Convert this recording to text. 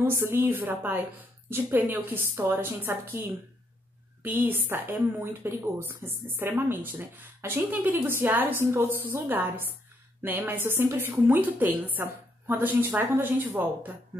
Nos livra, Pai, de pneu que estoura. A gente sabe que pista é muito perigoso, extremamente, né? A gente tem perigos diários em todos os lugares, né? Mas eu sempre fico muito tensa quando a gente vai, quando a gente volta.